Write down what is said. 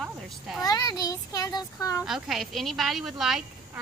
Father's Day. What are these candles called? Okay, if anybody would like